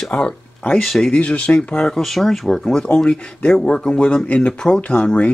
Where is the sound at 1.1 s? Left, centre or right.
Left.